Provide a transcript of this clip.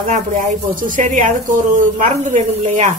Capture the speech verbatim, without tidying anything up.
அதான் அப்படி ஆகி போச்சு. சரி, அதுக்கு ஒரு மருந்து வேணும் இல்லையா?